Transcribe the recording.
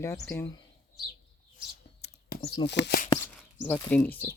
Осмокот 2-3 місяці.